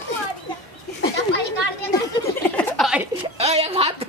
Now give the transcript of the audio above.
चप्पल काट देगा। ओए, एक हाथ।